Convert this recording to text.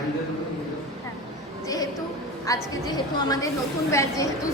হ্যাঁ, যেহেতু আজকে আমাদের নতুন ব্যাচ যেহেতু।